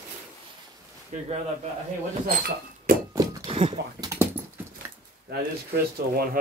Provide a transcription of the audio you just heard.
Here, grab that back. Hey, what is that stuff? Fuck. That is crystal 100.